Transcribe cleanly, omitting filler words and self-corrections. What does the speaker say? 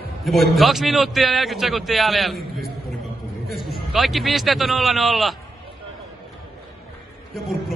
Ja voittaja 2 minuuttia ja 40 sekuntia jäljellä. Lindqvist, Porin Kamppailukeskus. Kaikki pisteet on 0-0. Ja Purppura.